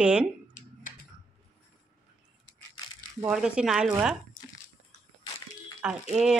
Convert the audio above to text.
Pen, বৰ বেছি নাই লোৱা। আৰু এই।